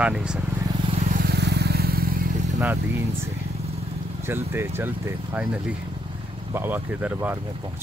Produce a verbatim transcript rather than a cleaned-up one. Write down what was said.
नहीं सकते। इतना दिन से चलते चलते फाइनली बाबा के दरबार में पहुंचे।